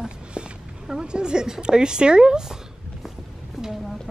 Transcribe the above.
How much is it? Are you serious?